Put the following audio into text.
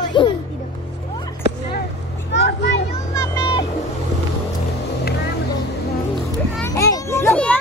Papá, ayúdame.